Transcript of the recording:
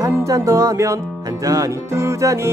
한 잔 더하면 한 잔이 두 잔이.